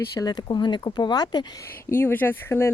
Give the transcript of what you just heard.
Вирішили такого не купувати і вже схилили.